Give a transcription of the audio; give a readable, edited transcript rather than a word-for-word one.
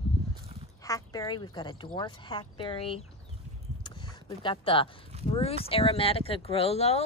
Hackberry, we've got a dwarf hackberry. We've got the Rhus aromatica Grolleau.